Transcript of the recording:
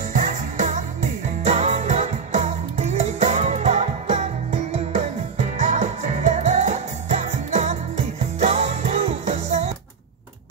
That's not me. Don't look like me. Don't walk like me when we're out together. That's not me. Don't move the same.